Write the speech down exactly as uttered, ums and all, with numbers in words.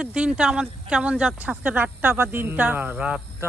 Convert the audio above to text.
দিনটা আমার কেমন যাচ্ছে আজকে, রাতটা বা দিনটা? না, রাতটা।